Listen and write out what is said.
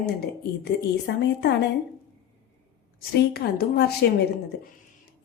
ഇത് ഈ സമയത്താണ് ശ്രീകാന്തും വർഷയും വരുന്നത്.